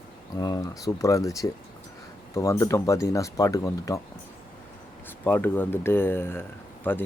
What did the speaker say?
சூப்பராக இருந்துச்சு. இப்போ வந்துட்டோம் பார்த்தீங்கன்னா ஸ்பாட்டுக்கு வந்துட்டோம். ஸ்பாட்டுக்கு வந்துட்டு.